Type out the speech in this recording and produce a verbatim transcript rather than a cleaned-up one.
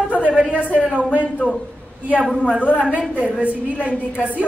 ¿Cuánto debería ser el aumento? Y abrumadoramente recibí la indicación.